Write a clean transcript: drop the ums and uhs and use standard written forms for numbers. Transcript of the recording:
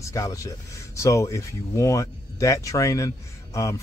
Scholarship. So if you want that training,